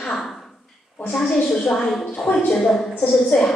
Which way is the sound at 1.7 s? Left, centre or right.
Centre.